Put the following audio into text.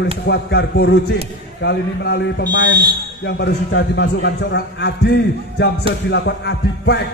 Oleh skuad Garbo Ruci kali ini melalui pemain yang baru saja dimasukkan seorang Adi. Jump shot dilakukan Adi back.